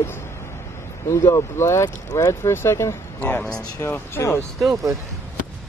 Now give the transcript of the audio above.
Then you go black, red for a second. Yeah, just chill, chill. That was stupid.